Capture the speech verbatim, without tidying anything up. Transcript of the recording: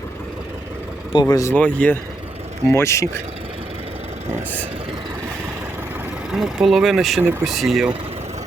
Повезло, є помощник. Ось. Ну, половину ще не посіяв.